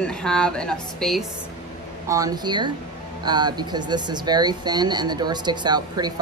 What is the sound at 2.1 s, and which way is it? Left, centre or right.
Speech, centre.